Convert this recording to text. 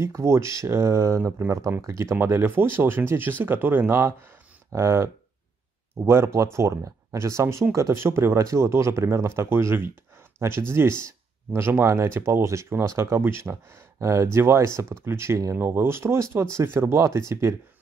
TicWatch, например, там какие-то модели Fossil, в общем, те часы, которые на Wear платформе. Значит, Samsung это все превратила тоже примерно в такой же вид. Значит, здесь, нажимая на эти полосочки, у нас, как обычно, девайсы подключения, новое устройство, циферблаты теперь.